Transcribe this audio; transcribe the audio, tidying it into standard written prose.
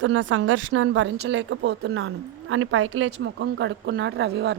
సంఘర్షణను భరించలేకపోతున్నాను అని పైకి లేచి ముఖం కడుక్కున్నాడు రవివర్మ.